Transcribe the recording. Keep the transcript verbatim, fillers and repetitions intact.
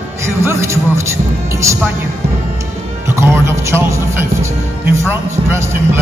Gewurgd wordt in Spanje. The court of Charles the Fifth, in front dressed in black.